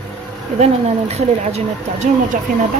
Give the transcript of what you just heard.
إذا أنا نخلي العجينة تعجن ونرجع فيما بعد.